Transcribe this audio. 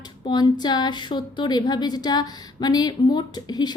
50, 70 এভাবে যেটা মানে মোট হিসাব।